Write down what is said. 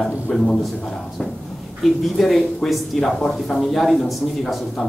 in quel mondo separato. E vivere questi rapporti familiari non significa soltanto